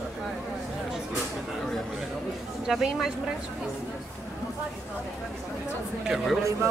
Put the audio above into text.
Já vêm mais morangos por isso. Quero eu.